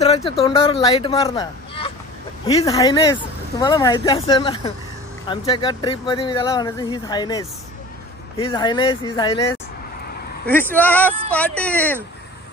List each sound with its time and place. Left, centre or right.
0.0 s speech: left; by 12.0 s centre